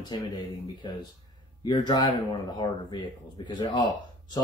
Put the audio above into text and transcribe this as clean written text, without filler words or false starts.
Intimidating because you're driving one of the harder vehicles because they're, oh, so.